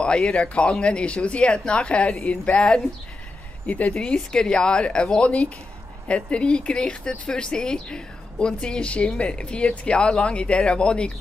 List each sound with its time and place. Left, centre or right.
0.0 s speech: centre
3.6 s speech: left
4.0 s a woman's voice: centre